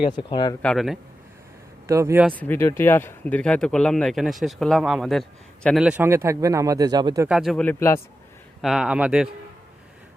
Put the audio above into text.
গেছে খরার কারণে। তো ভিউয়ার্স, ভিডিওটি আর দীর্ঘায়িত করলাম না, এখানে শেষ করলাম। আমাদের চ্যানেলের সঙ্গে থাকবেন, আমাদের যাবতীয় কার্যাবলী প্লাস আমাদের।